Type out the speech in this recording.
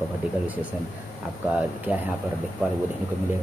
Vertical recession आपका क्या है यहाँ पर देख पा रहे वो देखने को मिलेगा।